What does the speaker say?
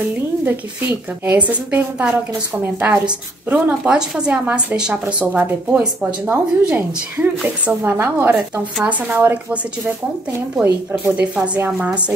Linda que fica. Vocês me perguntaram aqui nos comentários, Bruna, pode fazer a massa e deixar pra sovar depois? Pode não, viu, gente? Tem que sovar na hora. Então faça na hora que você tiver com tempo aí, pra poder fazer a massa.